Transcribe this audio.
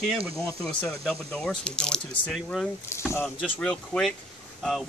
In, we're going through a set of double doors. We go into the sitting room. Just real quick,